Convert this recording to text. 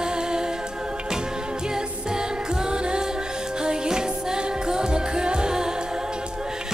Yes, I'm gonna cry.